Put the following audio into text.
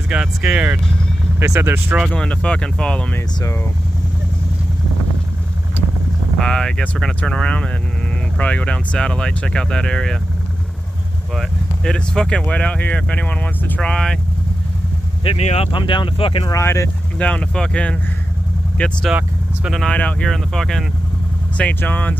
Got scared. They said they're struggling to fucking follow me, so I guess we're gonna turn around and probably go down Satellite, check out that area. But it is fucking wet out here. If anyone wants to try, hit me up. I'm down to fucking ride it. I'm down to fucking get stuck, spend a night out here in the fucking St. John's.